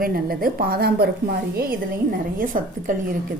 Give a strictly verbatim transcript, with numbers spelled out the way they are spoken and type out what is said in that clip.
நல்லது. பாதாம் பருப்பு மாதிரியே இதுலேயும் நிறைய சத்துக்கள் இருக்குது.